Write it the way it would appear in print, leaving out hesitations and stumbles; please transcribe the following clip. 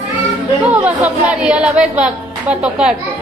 ¿Cómo va a soplar y a la vez va a tocar?